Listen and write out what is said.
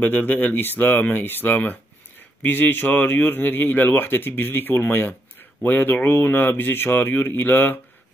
Bedelde el İslam'e, İslam'e. Bizi çağırıyor nereye? İlel vahdeti, birlik olmaya. Ve yed'una, bizi çağırıyor ila.